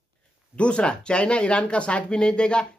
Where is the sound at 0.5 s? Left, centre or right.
Left.